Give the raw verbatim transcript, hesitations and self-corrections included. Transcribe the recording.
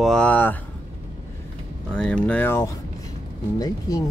Uh, I am now making